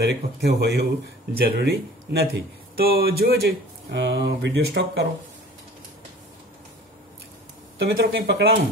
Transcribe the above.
દરેક વખતે હોય એવું જરૂરી નથી. તો જુઓ છે, વિડીયો સ્ટોપ કરો. તો મિત્રો, કંઈ પકડાણું?